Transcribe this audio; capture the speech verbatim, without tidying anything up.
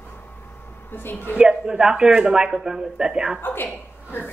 The thank you? Yes, it was after the microphone was set down. Okay, perfect.